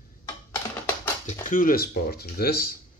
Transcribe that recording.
The coolest part of this